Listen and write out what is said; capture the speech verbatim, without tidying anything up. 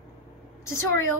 Tutorial.